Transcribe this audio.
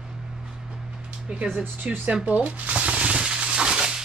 because it's too simple.